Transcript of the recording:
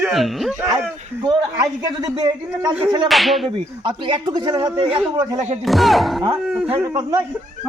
তোর আজকে যদি বিয়ে দিস, কালকে ছেলে বা খেয়ে দেবি, আর তুই একটুকু ছেলের সাথে এত বড় ছেলে খেলছিস, হ্যাঁ? তোর খেলে কত নয়।